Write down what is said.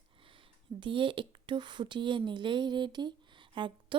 দিয়ে একটু ফুটিয়ে নিলেই রেডি একদম।